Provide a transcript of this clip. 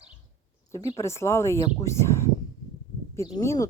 Тобі прислали якусь підміну.